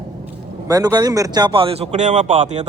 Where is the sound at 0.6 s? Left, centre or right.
Centre.